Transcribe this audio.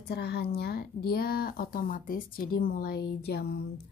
Kecerahannya dia otomatis, jadi mulai jam